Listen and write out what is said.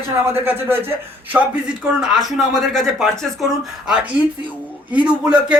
আমাদের কাছে রয়েছে, সব ভিজিট করুন, আসুন আমাদের কাছে পারচেস করুন। আর ঈদ উপলক্ষে।